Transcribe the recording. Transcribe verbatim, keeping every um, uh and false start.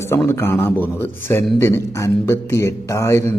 നമ്മളിന്ന് കാണാൻ പോകുന്നത് സെന്റിന് അൻപത്തി എട്ടായിരം.